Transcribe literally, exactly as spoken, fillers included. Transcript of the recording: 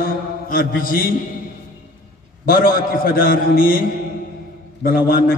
R B G baro aki fadar ni belawan.